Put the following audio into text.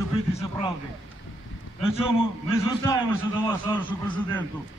Добитися правди. На цьому ми звертаємося до вас, товаришу президенту.